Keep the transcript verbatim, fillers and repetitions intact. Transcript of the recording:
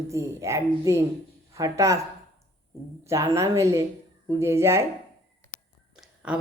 যদি একদিন হঠাৎ ডানা মেলে উড়ে যায়।